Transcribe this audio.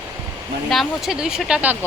মানে দাম হচ্ছে 200 টাকা।